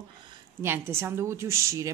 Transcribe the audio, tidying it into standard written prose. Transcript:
Niente, siamo dovuti uscire.